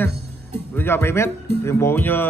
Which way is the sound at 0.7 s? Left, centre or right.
Centre.